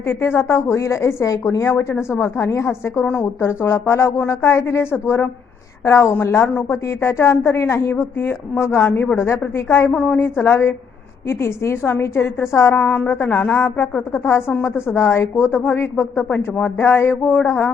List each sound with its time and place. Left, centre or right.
0.1 s a woman's voice: left
12.7 s a woman's voice: left
14.3 s a woman's voice: left
17.2 s speech: left